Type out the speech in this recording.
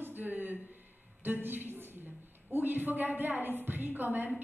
De difficile, où il faut garder à l'esprit quand même.